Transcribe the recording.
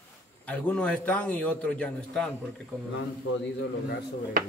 Algunos están y otros ya no están, porque como no han podido lograr sobrevivir.